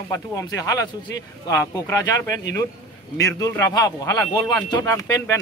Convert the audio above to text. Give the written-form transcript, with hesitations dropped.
Pathu bomsi hala susi Kokrajhar pen inut Mirdul Rabha pu hala goal van chot ang pen pen.